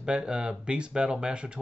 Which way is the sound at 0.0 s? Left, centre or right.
Right.